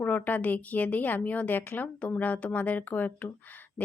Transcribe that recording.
পুরোটা দেখিয়ে দিই, আমিও দেখলাম, তোমরা তোমাদেরকেও একটু।